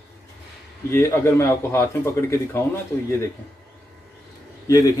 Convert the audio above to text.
ये अगर मैं आपको हाथ में पकड़ के दिखाऊं ना तो ये देखें, ये देखें।